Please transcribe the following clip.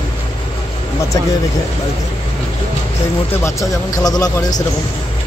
বাচ্চাকে রেখে বাড়িতে। সেই মুহূর্তে বাচ্চা যেমন খেলাধুলা করে সেরকম।